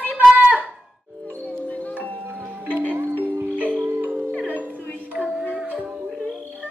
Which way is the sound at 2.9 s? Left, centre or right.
Right.